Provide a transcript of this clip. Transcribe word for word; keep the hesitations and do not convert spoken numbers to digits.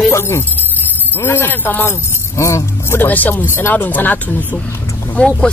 Na sɛ memfa ma no. Wode bɛhyɛ mo nsa na wode nsa no ato no so. Mokɔ.